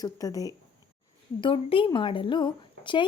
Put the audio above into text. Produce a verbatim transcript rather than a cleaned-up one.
ಸುತ್ತದೆ. ದೊಡ್ಡಿ ಮಾಡಲು. ಚೈನ್.